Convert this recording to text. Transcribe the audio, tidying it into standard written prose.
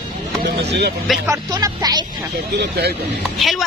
كنا منزلينها في بالكرتونه بتاعتها. الكرتونه بتاعتها. حلوة.